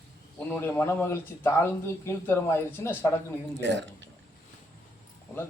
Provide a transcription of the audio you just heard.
உன்னுடைய மனமகிழ்ச்சி தாழ்ந்து கீழ்த்தரம் ஆயிடுச்சுன்னா சடக்குன்னு இதுவும் கீழே. உலக.